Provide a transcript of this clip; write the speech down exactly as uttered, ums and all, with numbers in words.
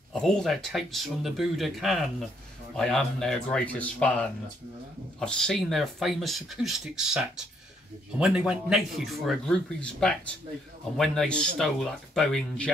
Of all their tapes from the Budokan, I am their greatest fan. I've seen their famous acoustic set, and when they went naked for a groupie's bet, and when they stole that Boeing jet.